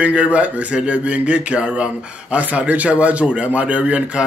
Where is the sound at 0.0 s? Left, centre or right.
Right.